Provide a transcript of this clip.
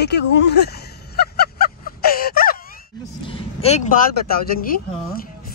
के घूम। एक बात बताओ जंगी। हाँ।